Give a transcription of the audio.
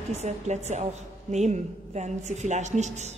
Diese Plätze auch nehmen, wenn sie vielleicht nicht